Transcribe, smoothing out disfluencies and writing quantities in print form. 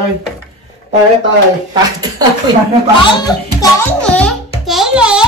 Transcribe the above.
Tay tay. Tay. Chị.